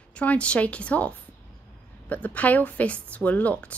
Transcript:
trying to shake it off. But the pale fists were locked